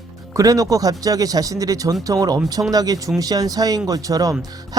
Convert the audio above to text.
그래놓고 갑자기 자신들의 전통을 엄청나게 중시한 사이인 것처럼.